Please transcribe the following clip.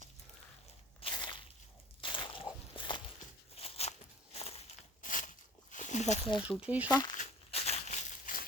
Bywa coraz żółciejsza.